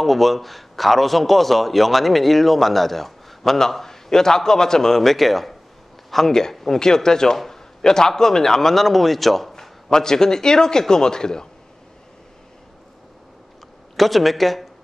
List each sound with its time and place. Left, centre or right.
0.0 s a man's voice: centre
7.3 s a sound: centre
8.2 s speech: centre
9.6 s a man's voice: centre
13.9 s a man's voice: centre